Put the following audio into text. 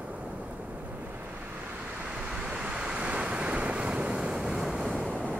(no speech)